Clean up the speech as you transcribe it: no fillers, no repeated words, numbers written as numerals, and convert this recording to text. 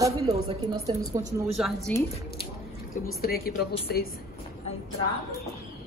Maravilhoso. Aqui nós temos, continua o jardim, que eu mostrei aqui para vocês a entrada.